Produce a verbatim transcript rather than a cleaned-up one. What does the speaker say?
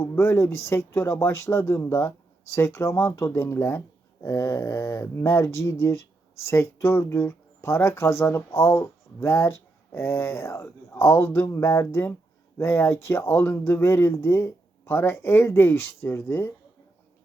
Böyle bir sektöre başladığımda Sacramento denilen e, mercidir, sektördür. Para kazanıp al ver, e, aldım verdim veya ki alındı verildi, para el değiştirdi.